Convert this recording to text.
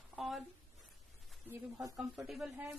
और ये भी बहुत कंफर्टेबल है।